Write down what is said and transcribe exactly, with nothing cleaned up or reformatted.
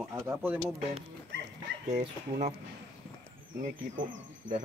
Acá podemos ver que es una, un equipo de